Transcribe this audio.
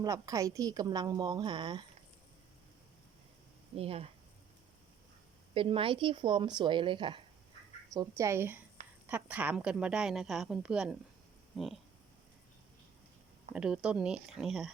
ำหรับใครที่กำลังมองหา นี่ค่ะ เป็นไม้ที่ฟอร์มสวยเลยค่ะ สนใจทักถามกันมาได้นะคะเพื่อนๆ นี่ มาดูต้นนี้นี่ค่ะ